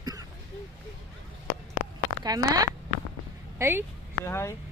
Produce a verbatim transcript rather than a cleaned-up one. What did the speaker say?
Kanha, ଏଇ। Say hi.